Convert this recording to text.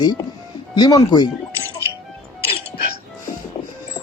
দিই। লিমন কই?